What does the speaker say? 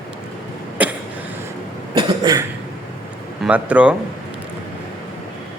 মাত্র।